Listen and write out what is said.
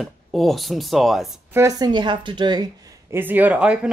An awesome size. First thing you have to do is you got to open